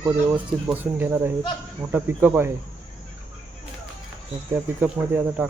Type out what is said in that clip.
व्यवस्थित बसून घेणार आहेत. मोठा पिकअप आहे, तर त्या पिकअपमध्ये आता टाक.